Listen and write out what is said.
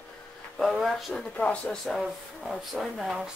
But we're actually in the process of selling the house.